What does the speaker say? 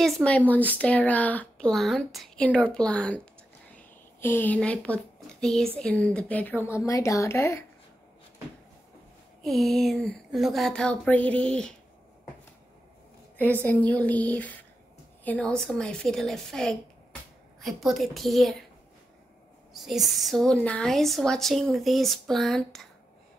This is my Monstera plant, indoor plant, and I put this in the bedroom of my daughter. And look at how pretty. There's a new leaf, and also my fiddle fig. I put it here. So it's so nice watching this plant.